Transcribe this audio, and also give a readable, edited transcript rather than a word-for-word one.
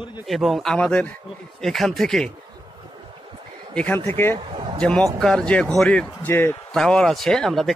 এবং আমাদের এখান থেকে যে মক্কার যে ঘড়ির যে টাওয়ার আছে আমরা।